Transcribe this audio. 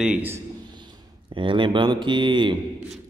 Lembrando que